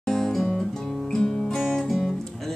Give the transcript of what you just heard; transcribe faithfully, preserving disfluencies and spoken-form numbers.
And